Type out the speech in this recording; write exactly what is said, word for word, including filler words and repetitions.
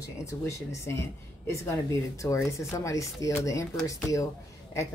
Your intuition is saying it's gonna be victorious. And somebody's still, the Emperor still acting.